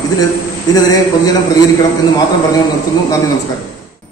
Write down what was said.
ഇതിനെതിരെ പൊതുജനം പ്രതികരിക്കണം എന്ന് മാത്രം പറഞ്ഞുകൊണ്ട് നിർത്തുന്നു. നന്ദി, നമസ്കാരം.